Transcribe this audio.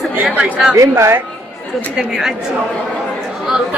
Bimbai.